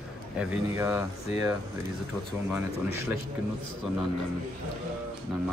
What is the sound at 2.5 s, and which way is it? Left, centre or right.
Speech, centre.